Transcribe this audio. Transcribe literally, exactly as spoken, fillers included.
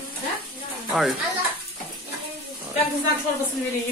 Hayır. Ben kızlar çorbasını vereyim.